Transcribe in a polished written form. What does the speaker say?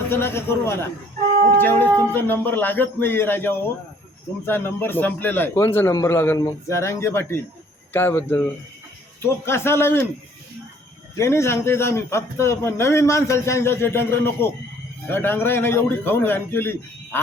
असं नका करू म्हणा. पुढच्या वेळेस तुमचा नंबर लागत नाहीये राजा हो, तुमचा नंबर संपलेला आहे. कोणचा नंबर लागेल मग? जरांगे पाटील. काय बद्दल? तो कसा नवीन ते नाही सांगता येत आम्ही. फक्त नवीन माणसाला चान्स द्यायचे, डंगर नको. या डांगरा आहे ना एवढी खाऊन घाण केली.